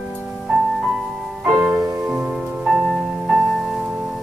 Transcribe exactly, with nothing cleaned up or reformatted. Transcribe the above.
(no speech)